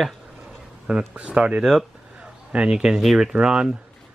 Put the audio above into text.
I'm gonna start it up and you can hear it run.